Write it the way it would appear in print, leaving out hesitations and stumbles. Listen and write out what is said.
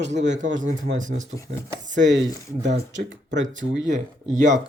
Яка важлива інформація наступна? Цей датчик працює як